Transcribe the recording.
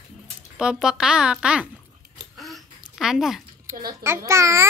Bỏ bỏ cá cá. Ăn đó.